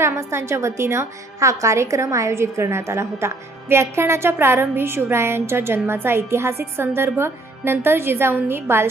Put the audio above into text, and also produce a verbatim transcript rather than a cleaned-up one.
ग्रामस्थांच्या वतीनं हा कार्यक्रम आयोजित करण्यात आला होता. व्याख्यानाच्या प्रारंभी शिवरायांच्या जन्माचा ऐतिहासिक संदर्भ, नंतर जिजाऊंनी बाल.